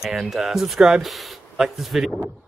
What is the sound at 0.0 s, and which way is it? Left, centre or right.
Speech, centre.